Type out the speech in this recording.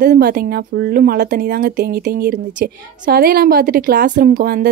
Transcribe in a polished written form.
பார்த்தீங்கன்னா ஃபுல்லும் மழை தண்ணி தாங்க தேங்கி தேங்கி இருந்துச்சு. ஸோ அதையெல்லாம் பார்த்துட்டு கிளாஸ் ரூமுக்கு வந்த.